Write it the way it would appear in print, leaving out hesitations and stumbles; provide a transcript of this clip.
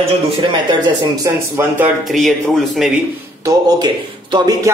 जो दूसरे मेथड्स है Simpson's 1/3 3/8 rule, उसमें भी। तो ओके, तो अभी क्या